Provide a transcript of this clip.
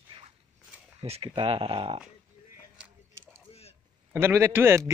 Wis kita enten wite duit.